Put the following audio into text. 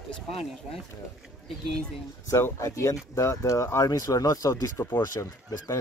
The Spanish, right? Yeah. Against them. So at the end, the armies were not so disproportioned. The Spanish.